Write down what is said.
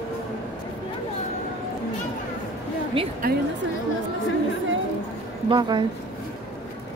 Miss, ayun na sa Bakit?